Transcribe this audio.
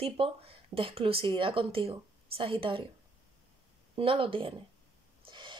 tipo de exclusividad contigo, Sagitario. No lo tiene.